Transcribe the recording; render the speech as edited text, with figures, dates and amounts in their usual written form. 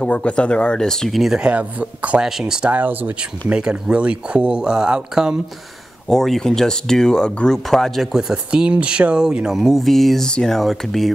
To work with other artists, you can either have clashing styles, which make a really cool outcome, or you can just do a group project with a themed show, you know, movies, you know, it could be